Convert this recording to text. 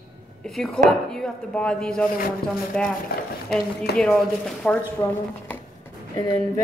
If you collect, you have to buy these other ones on the back, and you get all different parts from them. And then.